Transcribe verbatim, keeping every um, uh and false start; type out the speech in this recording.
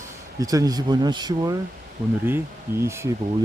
이천이십오 년 시월 오늘이 이십오 일.